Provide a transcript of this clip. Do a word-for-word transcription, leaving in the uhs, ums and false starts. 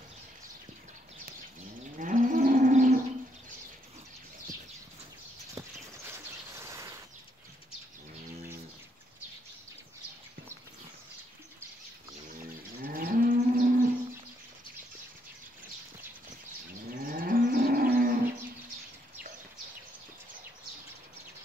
(no speech)